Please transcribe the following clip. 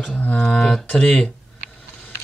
3.